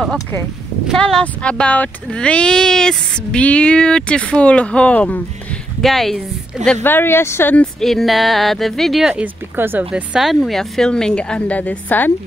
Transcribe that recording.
Okay, tell us about this beautiful home. Guys, the variations in the video is because of the sun. We are filming under the sun.